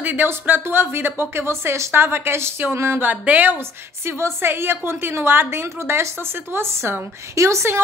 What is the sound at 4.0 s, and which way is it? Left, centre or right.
A woman's voice, right.